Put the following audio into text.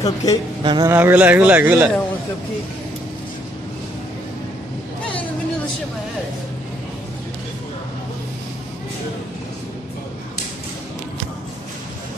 Cupcake? No, relax, relax, relax. Yeah, I want cupcake. Man, the vanilla shit my ass.